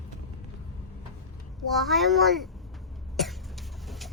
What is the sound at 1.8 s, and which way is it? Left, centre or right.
Speech, centre.